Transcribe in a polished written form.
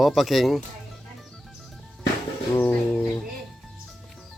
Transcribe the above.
อ๋อ ปลาเข็ง